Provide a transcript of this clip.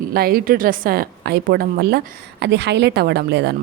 Light dress అయిపోవడం వల్ల అది హైలైట్ అవ్వడం లేదనమాట.